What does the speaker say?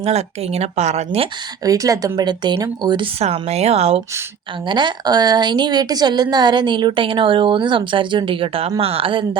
ങ്ങളൊക്കെ ഇങ്ങനെ പറഞ്ഞ് വീട്ടിലെത്തുമ്പോഴത്തേനും ഒരു സമയമാവും. അങ്ങനെ ഇനി വീട്ടിൽ ചെല്ലുന്നവരെ നീലൂട്ടൻ ഇങ്ങനെ ഓരോന്ന് സംസാരിച്ചുകൊണ്ടിരിക്കും കേട്ടോ. അമ്മ അതെന്താ?